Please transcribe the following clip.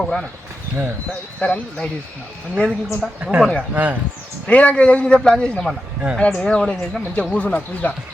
అన్నాడు. సరే అని లైట్ తీసుకున్నా. నేను ఎందుకు తీసుకుంటా ఊరుకోనుగా. పోయినాక ఏం చేసి ఇదే ప్లాన్ చేసిన మళ్ళీ. అలాంటి వేరే వాళ్ళు ఏం చేసినా మంచిగా కూర్చున్నా కూర్చున్నా.